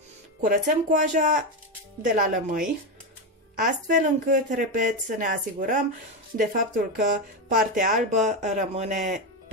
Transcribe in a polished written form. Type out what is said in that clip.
Curățăm coaja de la lămâi, astfel încât, repet, să ne asigurăm de faptul că partea albă rămâne.